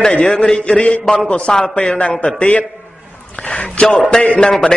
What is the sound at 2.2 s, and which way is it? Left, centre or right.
A man's voice, left.